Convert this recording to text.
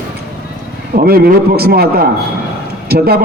અમે વિરોધ પક્ષમાં હતા છતાં.